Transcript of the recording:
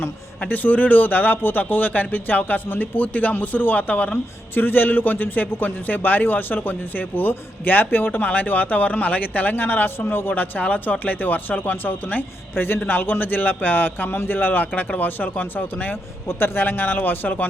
అంటే సూర్యుడు దాదాపు తక్కువగా కనిపించే అవకాశం ఉంది. పూర్తిగా ముసురు వాతావరణం, చిరుజల్లులు కొంచెం సేపు, కొంచెం సేపు భారీ వర్షాలు, కొంచెం సేపు గ్యాప్ ఇవ్వటం, అలాంటి వాతావరణం. అలాగే తెలంగాణ రాష్ట్రంలో కూడా చాలా చోట్ల అయితే వర్షాలు కొనసాగుతున్నాయి. ప్రజెంట్ నల్గొండ జిల్లా, ఖమ్మం జిల్లాలో అక్కడక్కడ వర్షాలు కొనసాగుతున్నాయి. ఉత్తర తెలంగాణలో వర్షాలు.